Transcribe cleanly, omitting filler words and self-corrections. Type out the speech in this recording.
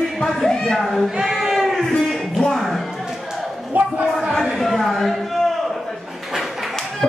Body girl. 3, 1. 4 body girl.